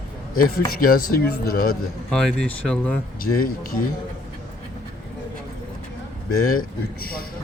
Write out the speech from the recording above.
F3 gelse 100 lira hadi. Haydi inşallah. C2 B3.